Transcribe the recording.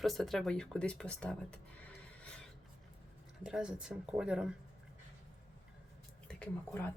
Просто треба їх кудись поставити. Одразу цим кольором, таким акуратним.